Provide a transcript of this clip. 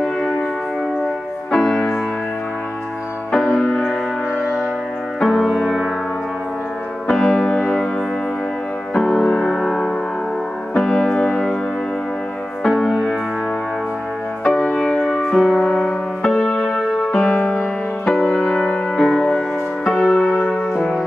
(no speech)